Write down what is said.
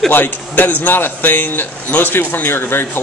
Like, that is not a thing. Most people from New York are very polite.